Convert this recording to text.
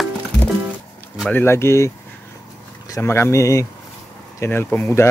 Kembali lagi bersama kami, channel Pemuda.